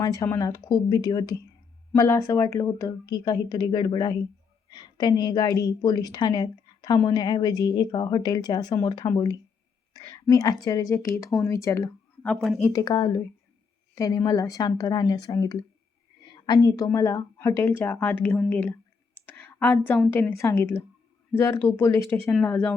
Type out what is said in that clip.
माझ्या मनात खूप भीती होती. मला असं वाटलं होतं की काहीतरी गडबड आहे. त्याने गाडी पोलीस ठाण्यात थांबवण्याऐवजी एका हॉटेलच्या समोर थांबवली. मी आश्चर्यचकित होऊन विचारलं, "आपण इथे का आलोय?" त्याने मला शांत राहण्यास सांगितलं आणि तो मला हॉटेलच्या आत घेऊन गेला. आत जाऊन त्याने सांगितलं, "जर तू पोलीस स्टेशनला जाऊन.